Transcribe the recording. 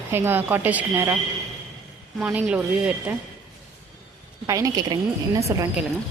எங்கள் காட்டேஜ்க்கு நேராக மார்னிங்கில் ஒரு வியூ எடுத்தேன். பையனை கேட்குறேங்க, என்ன சொல்கிறாங்க கேளுங்க.